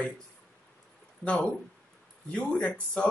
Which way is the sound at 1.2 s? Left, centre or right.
Centre.